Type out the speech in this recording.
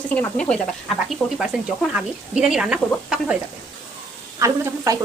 প্রসেসিংয়ের মাধ্যমে হয়ে যাবে। আর বাকি 40% যখন আমি বিরিয়ানি রান্না করবো তখন হয়ে যাবে। আলুগুলো যখন ফ্রাই।